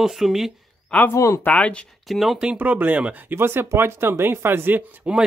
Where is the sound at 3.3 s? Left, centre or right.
Right.